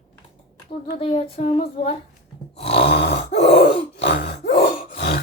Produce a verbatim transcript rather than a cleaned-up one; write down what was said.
Burada da yatağımız var.